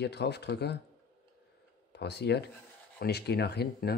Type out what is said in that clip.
Hier drauf drücke, pausiert und ich gehe nach hinten, ne?